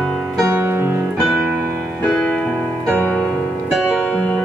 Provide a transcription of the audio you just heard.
(no speech)